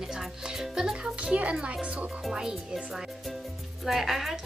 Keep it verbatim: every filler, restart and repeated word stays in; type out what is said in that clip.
Time. But look how cute and like sort of kawaii it is. Like, like I had